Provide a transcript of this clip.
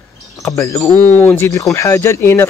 قبل. ونزيد لكم حاجة، الإناث.